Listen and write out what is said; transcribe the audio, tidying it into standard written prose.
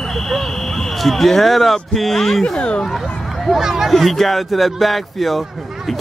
Keep your head up, Peeve. He got it to that backfield. He